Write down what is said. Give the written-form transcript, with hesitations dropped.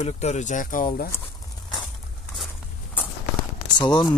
Бөлүктөрү жайкы абалда. Салон.